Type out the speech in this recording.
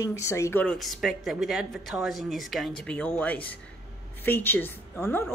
So you've got to expect that with advertising there's going to be always features, or not.